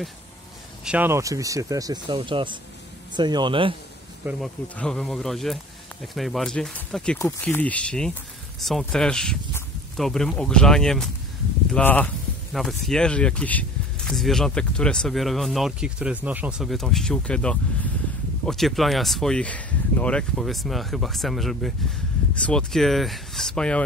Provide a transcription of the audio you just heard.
Siano oczywiście też jest cały czas cenione w permakulturowym ogrodzie, jak najbardziej. Takie kubki liści są też dobrym ogrzaniem dla nawet jeży, jakichś zwierzątek, które sobie robią norki, które znoszą sobie tą ściółkę do ocieplania swoich norek. Powiedzmy, a chyba chcemy, żeby słodkie, wspaniałe